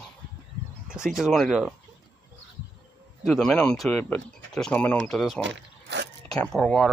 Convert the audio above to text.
Because he just wanted to do the minimum to it, but there's no minimum to this one. You can't pour water.